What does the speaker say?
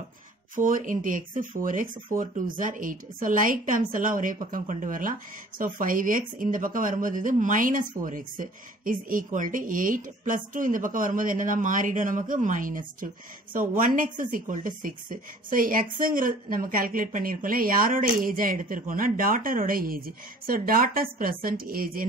4 into x, 4x, 4 2s are 8. So like terms எல்லாம் ஒரே பக்கம் கொண்டு வரலாம். So 5x இந்த பக்கம் வரும்போது இது minus 4x is equal to 8 plus 2 இந்த பக்கம் வரும்போது என்னதான் மாறிடும் நமக்கு? Minus 2. So 1x is equal to 6. So xங்கிற நம்ம கால்குலேட் பண்ணியிருக்கோம்ல, யாரோட ஏஜா எடுத்திருக்கோம்னா டாட்டரோட age. So daughter's present age.